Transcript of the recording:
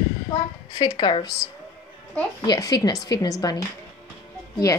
What? Fit curves. This? Yeah, fitness bunny. Yes.